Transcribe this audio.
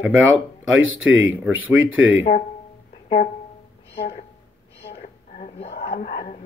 About iced tea or sweet tea?